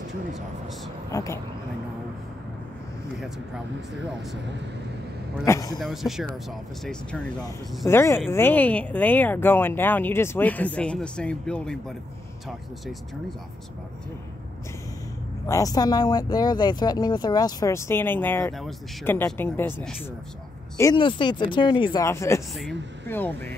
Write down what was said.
Attorney's office. Okay. And I know you had some problems there also. Or that was the sheriff's office. State's attorney's office is in the same They are going down. You just wait to see. That's in the same building, but talk to the state's attorney's office about it too. Last time I went there, they threatened me with arrest for standing there That was the sheriff's conducting business. The sheriff's office. In the state's attorney's office. Same building.